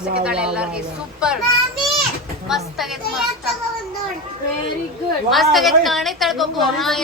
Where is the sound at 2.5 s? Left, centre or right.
Centre.